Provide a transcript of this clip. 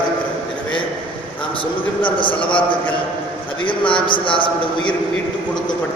இருக்கிறது. எனவே நாம் சொல்லுகின்ற அந்த ஸலவாத்துக்கள் நபிகள் நாயகம் ஸல்லல்லாஹு அலைஹி வஸல்லம் உயிர் மீட்டு கொடுக்கப்பட்ட.